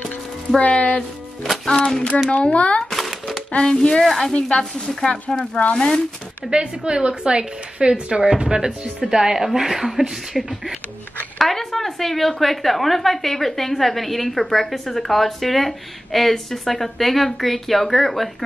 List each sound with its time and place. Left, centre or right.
0.6 s speech: left
1.7 s speech: centre
2.3 s a woman's voice: left
2.9 s a sound: centre
3.6 s a woman's voice: centre
4.0 s a woman's voice: centre
4.3 s a woman's voice: left
6.5 s a woman's voice: right; by 18.3 s centre